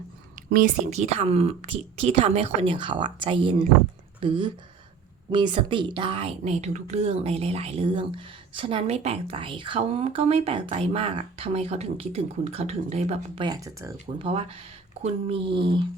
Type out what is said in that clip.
มีสิ่งที่ทำให้คนอย่างเขาอะใจเย็น หรือ มีสติได้ในทุกๆเรื่องในหลาย ๆ เรื่อง ฉะนั้นไม่แปลกใจเขาก็ไม่แปลกใจมากอะทำไมเขาถึงคิดถึงคุณเขาถึงได้แบบอยากจะเจอคุณ เพราะว่าคุณมี